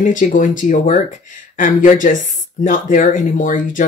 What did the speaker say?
Energy going to your work. You're just not there anymore. You just